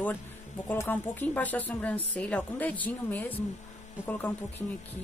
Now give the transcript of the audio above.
Vou colocar um pouquinho embaixo da sobrancelha, ó, com o dedinho mesmo. Vou colocar um pouquinho aqui.